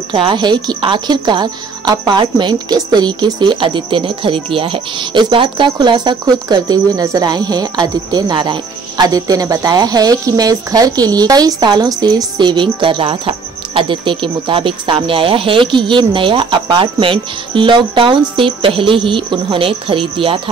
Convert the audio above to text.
रहा है कि आखिरकार अपार्टमेंट किस तरीके से आदित्य ने खरीद लिया है। इस बात का खुलासा खुद करते हुए नजर आए हैं आदित्य नारायण। आदित्य ने बताया है कि मैं इस घर के लिए कई सालों से सेविंग कर रहा था। आदित्य के मुताबिक सामने आया है कि ये नया अपार्टमेंट लॉकडाउन से पहले ही उन्होंने खरीद लिया था।